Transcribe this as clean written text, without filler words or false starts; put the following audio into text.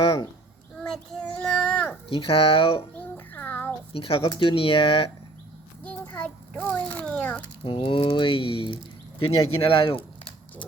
อง มาที่น้อง กินข้าว กินข้าว กินข้าวกับจูเนียร์ กินข้าวจูเนียร์ โอ้ย จูเนียร์กินอะไรลูก?